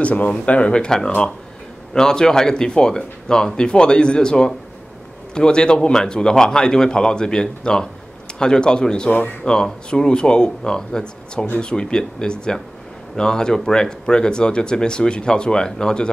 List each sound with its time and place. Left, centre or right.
0.0 s speech: left